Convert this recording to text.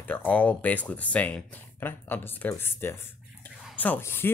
They're all basically the same. Can I? Oh, this is very stiff. So here.